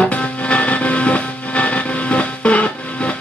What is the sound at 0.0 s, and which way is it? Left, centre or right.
Music, left.